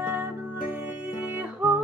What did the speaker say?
Heavenly.